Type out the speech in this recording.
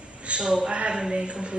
So I haven't been completely.